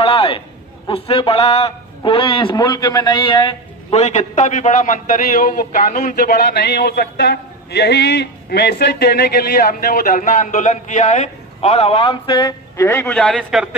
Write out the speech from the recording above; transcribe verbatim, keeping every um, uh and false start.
बड़ा है, उससे बड़ा कोई इस मुल्क में नहीं है। कोई कितना भी बड़ा मंत्री हो, वो कानून से बड़ा नहीं हो सकता। यही मैसेज देने के लिए हमने वो धरना आंदोलन किया है और आवाम से यही गुजारिश करते।